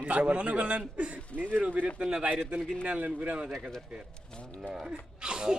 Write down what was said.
মনে করলেন নিজের উবিরের না বাইরের তো কিনে আনলেন গুড়া মাছ 1000 টাকা। না।